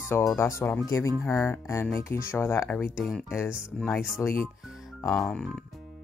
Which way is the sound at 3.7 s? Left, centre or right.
Centre.